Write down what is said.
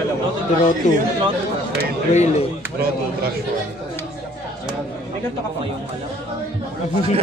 Draw 2. Rayleigh. Draw 2, trash 1. May ganito ka pa yung alam.